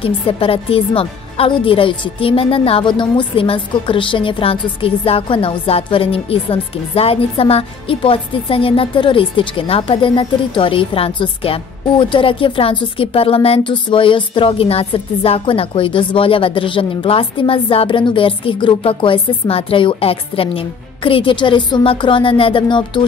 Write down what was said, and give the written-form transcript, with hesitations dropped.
Separatizmom, aludirajući time na navodno muslimansko kršenje francuskih zakona u zatvorenim islamskim zajednicama i podsticanje na terorističke napade na teritoriji Francuske. U utorak je francuski parlament usvojio strogi nacrt zakona koji dozvoljava državnim vlastima zabranu verskih grupa koje se smatraju ekstremnim. Kritičari su Makrona nedavno optužili